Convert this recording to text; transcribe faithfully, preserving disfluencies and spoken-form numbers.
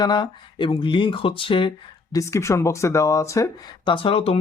ঠিকানা এবং লিঙ্ক হচ্ছে ডিসক্রিপশন বক্সে দেওয়া আছে। তাছাড়াও তোমরা।